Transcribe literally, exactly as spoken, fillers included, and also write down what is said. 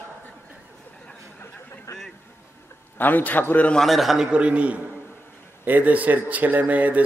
আমি ঠাকুরের মানের হানি করিনি। এদেশের ছেলে মেয়ে।